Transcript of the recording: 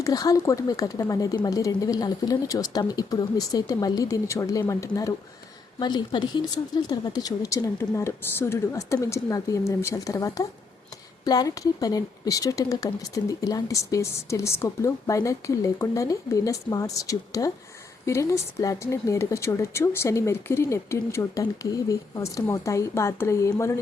గ్రహాల కూటమి కట్టడం అనేది మళ్ళీ 2040లోనే చూస్తాం. ఇప్పుడు మిస్ అయితే మళ్ళీ దీన్ని చూడలేమంటున్నారు. మళ్ళీ 15 సంవత్సరాల తర్వాత చూడొచ్చని అంటున్నారు. సూర్యుడు అస్తమించిన 48 నిమిషాల తర్వాత ప్లానెటరీ పెనెంట్ విస్తృతంగా కనిపిస్తుంది. ఇలాంటి స్పేస్ టెలిస్కోప్లో బైనాక్యుల్ లేకుండానే వీనస్, మార్స్, జూపిటర్, యురేనస్ ప్లాటిని నేరుగా చూడొచ్చు. శని, మెర్క్యూరీ, నెప్ట్యూన్ చూడటానికి ఇవి అవసరమవుతాయి. భారత్లో ఏ మూల